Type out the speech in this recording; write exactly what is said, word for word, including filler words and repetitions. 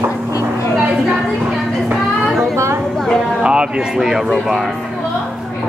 Robot? Obviously a robot.